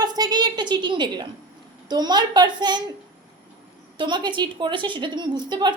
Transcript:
থেকেই একটা চিটিং দেখলাম। তোমার পার্সন তোমাকে চিট করেছে, সেটা তুমি বুঝতে পারছো।